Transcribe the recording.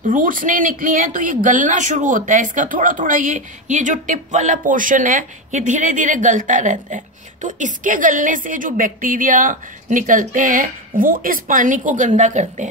Roots नहीं निकली हैं तो ये गलना शुरू होता है इसका, थोड़ा थोड़ा ये जो टिप वाला पोर्शन है ये धीरे धीरे गलता रहता है। तो इसके गलने से जो बैक्टीरिया निकलते हैं वो इस पानी को गंदा करते हैं।